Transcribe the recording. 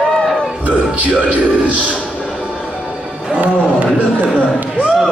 The judges. Oh, look at them.